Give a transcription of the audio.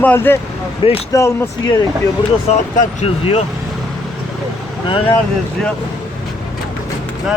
Normalde 5'te alması gerekiyor. Burada saat kaç yazıyor? Nerede yazıyor?